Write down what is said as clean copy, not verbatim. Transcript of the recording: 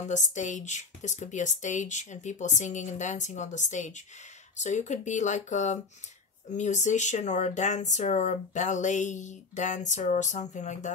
On the stage. This could be a stage and people singing and dancing on the stage. So you could be like a musician or a dancer or a ballet dancer or something like that.